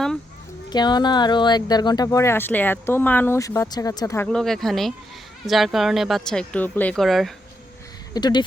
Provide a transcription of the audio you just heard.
কেননা আরও 1-1.5 ঘন্টা পরে আসলে এত মানুষ, বাচ্চা কাচ্চা থাকলো এখানে, যার কারণে বাচ্চা একটু প্লে করার একটু।